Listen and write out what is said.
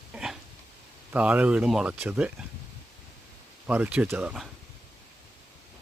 താഴെ വീണ് മുളച്ചത് പറിച്ചു വെച്ചതാണ്.